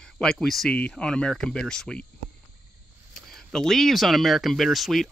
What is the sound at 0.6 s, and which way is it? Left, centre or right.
Speech, centre.